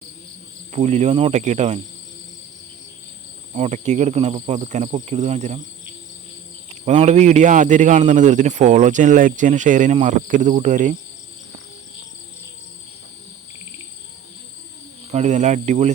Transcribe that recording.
പുല്ലിൽ വന്ന് ഉടക്കിയിട്ടവൻ ഉടക്കി കിടക്കണം. അപ്പോൾ പതുക്കനെ പൊക്കിയെടുത്ത് കാണിച്ചു തരാം. അപ്പോൾ നമ്മുടെ വീഡിയോ ആദ്യമായിട്ട് കാണുന്നുണ്ട്, തീർച്ചയായിട്ടും ഫോളോ ചെയ്യാൻ, ലൈക്ക് ചെയ്യാനും ഷെയർ ചെയ്യാനും മറക്കരുത് കൂട്ടുകാരെ. കണ്ടില്ലേ, നല്ല അടിപൊളി.